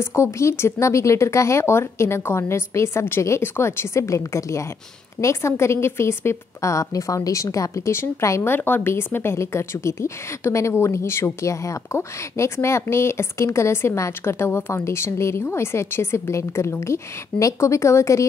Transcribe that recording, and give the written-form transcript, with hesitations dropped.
इसको भी जितना भी ग्लिटर का है और इनर कॉर्नर्स पे सब जगह इसको अच्छे से ब्लेंड कर लिया है। नेक्स्ट हम करेंगे फेस पे अपने फाउंडेशन का एप्लीकेशन। प्राइमर और बेस मैं पहले कर चुकी थी तो मैंने वो नहीं शो किया है आपको। नेक्स्ट मैं अपने स्किन कलर से मैच करता हुआ फाउंडेशन ले रही हूँ, इसे अच्छे से ब्लेंड कर लूँगी। नेक को भी कवर करिए।